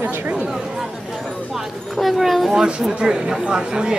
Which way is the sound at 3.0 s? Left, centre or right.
Centre.